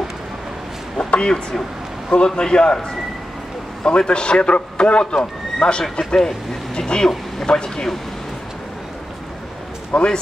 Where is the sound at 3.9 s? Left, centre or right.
Left.